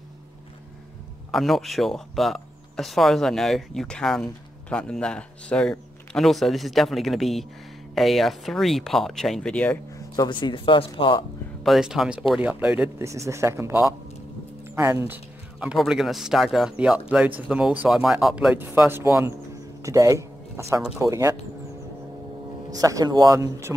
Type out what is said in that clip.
I'm not sure, but as far as I know, you can plant them there. So, and also this is definitely going to be a three-part chain video. So obviously the first part by this time is already uploaded. This is the second part, and I'm probably going to stagger the uploads of them all, so I might upload the first one today as I'm recording it, second one tomorrow.